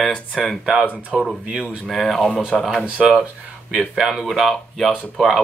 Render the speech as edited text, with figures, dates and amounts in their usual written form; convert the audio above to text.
10,000 total views, man. Almost at 100 subs. We a family. Without y'all support, I